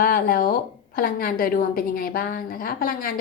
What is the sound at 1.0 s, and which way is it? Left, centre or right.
A woman's voice, left.